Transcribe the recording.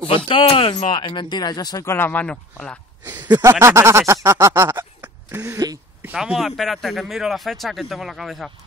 ¡Fantasma! Es mentira, yo soy con la mano. Hola. Buenas noches. Sí. Estamos, espérate que miro la fecha que tengo en la cabeza.